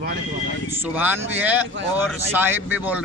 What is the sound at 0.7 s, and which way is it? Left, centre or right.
A man's voice, centre.